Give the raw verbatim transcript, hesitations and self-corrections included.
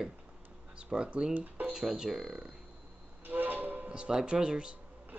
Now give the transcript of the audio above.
Sparkling treasure. That's five treasures.